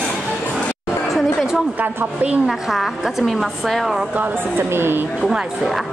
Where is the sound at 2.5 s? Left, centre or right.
Centre.